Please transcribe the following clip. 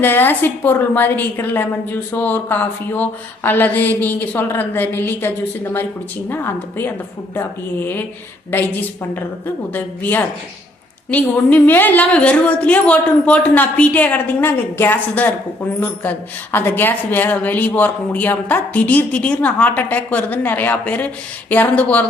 இந்த ஆசிட் பொருள் மாதிரி இருக்கிற லெமன் ஜூஸோ ஒரு காஃபியோ அல்லது நீங்கள் சொல்கிற அந்த நெல்லிக்காய் ஜூஸ் இந்த மாதிரி குடிச்சிங்கன்னா அந்த போய் அந்த ஃபுட்டை அப்படியே டைஜஸ்ட் பண்ணுறதுக்கு உதவியாக இருக்கும். நீங்கள் ஒன்றுமே இல்லாமல் வெறுவத்துலேயே போட்டுன்னு போட்டு நப்பிட்டே கிடந்தீங்கன்னா அங்கே கேஸு தான் இருக்கும், ஒன்றும் இருக்காது. அந்த கேஸ் வெளியே போகிறக்க முடியாமல் தான் திடீர் திடீர்னு ஹார்ட் அட்டாக் வருதுன்னு நிறையா பேர் இறந்து போகிறது.